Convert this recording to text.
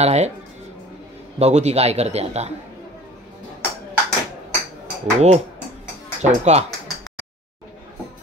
आहे. बघू ती काय करते आता. ओ चौका.